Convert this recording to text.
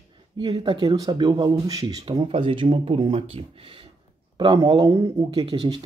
E ele está querendo saber o valor do x. Então vamos fazer de uma por uma aqui. Para a mola 1, o que que a gente